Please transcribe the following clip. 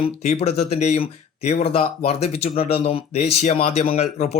തീപിടുത്തത്തിന്റെയും തീവ്രത വർദ്ധിപ്പിച്ചിട്ടുണ്ടെന്നും ദേശീയ മാധ്യമങ്ങൾ റിപ്പോർട്ട്.